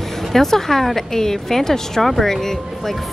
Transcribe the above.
They also had a Fanta strawberry like